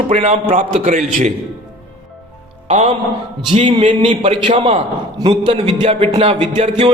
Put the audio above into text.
પરિણામ પ્રાપ્ત કરેલ છે. આમ જેઈઈ મેનની પરીક્ષામાં નૂતન વિદ્યાપીઠના વિદ્યાર્થીઓ.